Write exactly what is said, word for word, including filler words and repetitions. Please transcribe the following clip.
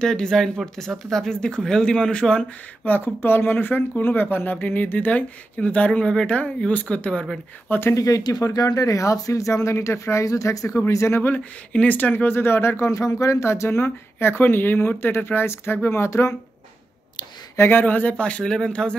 Design পড়তেছে। অর্থাৎ আপনি যদি খুব হেলদি মানুষ হন বা খুব টল মানুষ হন, কোনো ব্যাপার না, আপনি নির্দ্বিধায় কিন্তু দারুণভাবে এটা ইউজ করতে পারবেন। Authentic eighty four কাউন্টের এই হাফ সিল্ক জামদানিটার প্রাইসও থাকছে খুব রিজনেবল। ইনস্ট্যান্ট কেউ যদি অর্ডার কনফার্ম করেন, তার জন্য এখনই এই মুহূর্তে এটার প্রাইস থাকবে মাত্র এগারো হাজার পাঁচশো, ইলেভেন থাউজেন্ড।